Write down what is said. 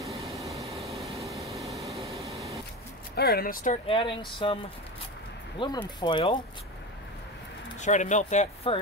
All right, I'm going to start adding some aluminum foil. Try to melt that first.